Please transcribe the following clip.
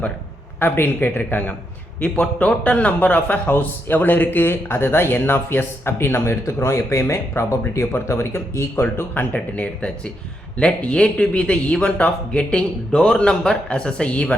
அப்படின்னு கேட்டிருக்காங்க. இப்போ total number of a house எவ்வளோ இருக்குது? அதுதான் என் ஆஃப் எஸ் அப்படின்னு நம்ம எடுத்துக்கிறோம். எப்பயுமே ப்ராபபிலிட்டியை பொறுத்த வரைக்கும் ஈக்குவல் டு 100ன்னு எடுத்தாச்சு. Let A to be the event of getting door number as a event.